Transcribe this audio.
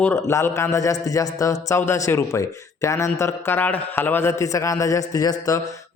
लाल कांदा जास्तीत जास्त 1400 रुपये. त्यानंतर कराड हलवा जातीचा कांदा जास्तीत जास्त.